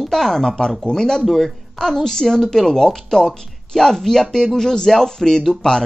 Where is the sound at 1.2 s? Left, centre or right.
Centre.